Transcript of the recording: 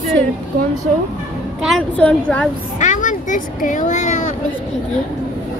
Gonzo. Gonzo and Grouse. I want this girl and I want this piggy.